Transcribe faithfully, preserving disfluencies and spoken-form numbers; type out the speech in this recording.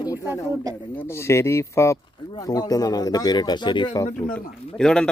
Shareefa fruit എന്നാണ് അതിന്റെ പേര് കേട്ടോ, ഷെരീഫ ഫ്രൂട്ട്. ഇതോടെ.